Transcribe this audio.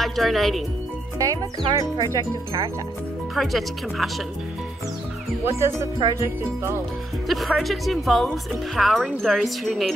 By donating. Name a current project of Caritas. Project Compassion. What does the project involve? The project involves empowering those who need.